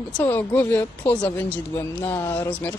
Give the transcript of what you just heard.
Całe ogłowie poza wędzidłem na rozmiar.